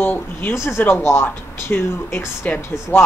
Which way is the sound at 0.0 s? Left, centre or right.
Left.